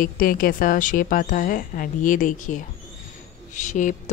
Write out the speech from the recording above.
देखते हैं कैसा शेप आता है। एंड ये देखिए शेप तो।